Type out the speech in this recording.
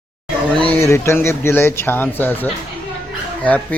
आणि return gift दिलं आहे छानसं असं. हॅपी.